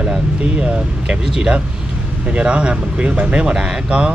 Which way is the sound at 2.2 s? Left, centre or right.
Right.